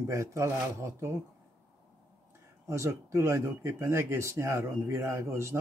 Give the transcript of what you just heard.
Találhatók, azok tulajdonképpen egész nyáron virágoznak.